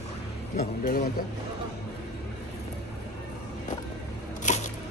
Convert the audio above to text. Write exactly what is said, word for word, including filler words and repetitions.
No, dalawa to.